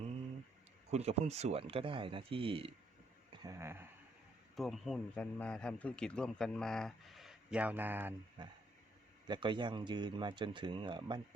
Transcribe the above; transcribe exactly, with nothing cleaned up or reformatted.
คุณกับหุ้นส่วนก็ได้นะที่ ร่วมหุ้นกันมาทำธุรกิจร่วมกันมา ยาวนานนะ และก็ยั่งยืนมาจนถึงบั้น